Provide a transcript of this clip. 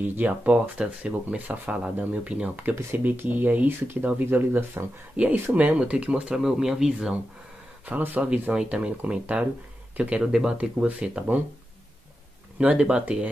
De apostas, eu vou começar a falar da minha opinião, porque eu percebi que é isso que dá visualização. E é isso mesmo, eu tenho que mostrar minha visão. Fala sua visão aí também no comentário, que eu quero debater com você, tá bom? Não é debater,